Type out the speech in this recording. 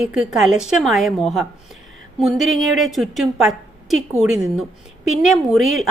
കലശമായ മോഹം. മുന്തിരിങ്ങയുടെ ചുറ്റും പറ്റിക്കൂടി നിന്നു. പിന്നെ മുറിയിൽ.